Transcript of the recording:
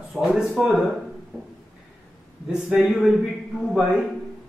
Solve this further. This value will be 2 by